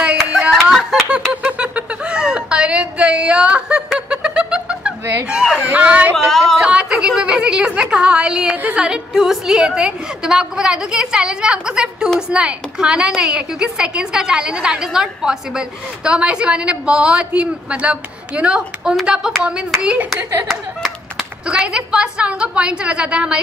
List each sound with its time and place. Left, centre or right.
0.2 s a sound: centre
1.6 s a sound: centre
5.3 s a woman's voice: centre
5.7 s a woman's voice: right
20.4 s clapping: centre
21.5 s a woman's voice: centre